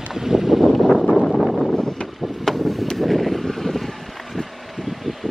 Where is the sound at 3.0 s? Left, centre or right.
Centre.